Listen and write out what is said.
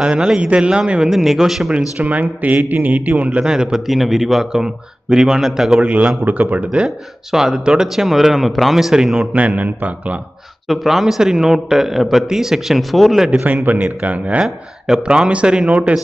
அதனால் இதெல்லாமே வந்து நெகோஷியபிள் இன்ஸ்ட்ருமெண்ட் 1881 தான் இதை பற்றின விரிவான தகவல்கள்லாம் கொடுக்கப்படுது. ஸோ அது தொடர்ச்சியாக முதல்ல நம்ம ப்ராமிசரி நோட்னா என்னன்னு பார்க்கலாம். ஸோ ப்ராமிசரி நோட்டை பற்றி செக்ஷன் 4ல் டிஃபைன் பண்ணியிருக்காங்க. Promissory note is